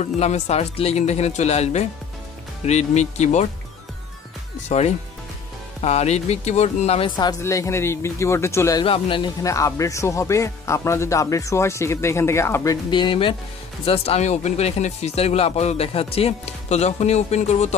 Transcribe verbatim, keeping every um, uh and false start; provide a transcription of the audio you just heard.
নামে সার্চ দিলে কিন্তু এখানে চলে আসবে Rhythmic keyboard, sorry rhythmic keyboard নামে সার্চ দিলে এখানে রিদমিক কিবোর্ডে চলে আসবে। আপনার এখানে আপডেট শো হবে, আপনার যদি আপডেট শো হয় সেক্ষেত্রে এখান থেকে আপডেট দিয়ে নেবেন। জাস্ট আমি ওপেন করে এখানে ফিচারগুলো আপাতত দেখাচ্ছি। তো যখনই ওপেন করব।